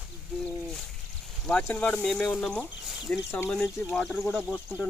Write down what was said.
వాచన్ వాడు మేమే ఉన్నాము. దీనికి సంబంధించి వాటర్ కూడా పోసుకుంటున్నాము.